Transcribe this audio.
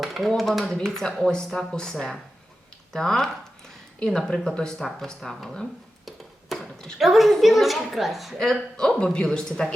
Ковано, дивіться, ось так усе. Так. І, наприклад, ось так поставили. Зараз трішки А може посунемо. білочки краще? Або білочці, так.